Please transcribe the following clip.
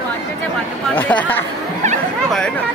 त्यो चाहिँ भन्नु पर्दैन। भएन।